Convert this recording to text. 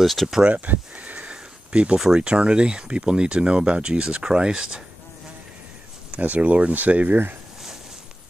Is to prep people for eternity. People need to know about Jesus Christ as their Lord and Savior.